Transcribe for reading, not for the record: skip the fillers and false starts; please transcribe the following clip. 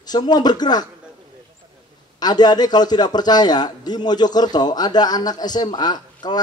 Semua bergerak. Adik-adik kalau tidak percaya, di Mojokerto ada anak SMA kelas.